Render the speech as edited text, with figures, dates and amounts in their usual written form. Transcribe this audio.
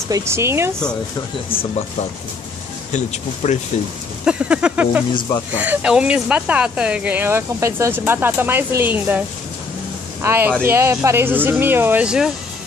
Biscoitinhos. Olha essa batata. Ele é tipo o prefeito. Ou Miss Batata. É o Miss Batata, é a competição de batata mais linda. Ai, aqui é parede de miojo.